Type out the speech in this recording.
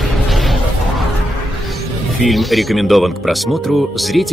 Фильм рекомендован к просмотру зрителям.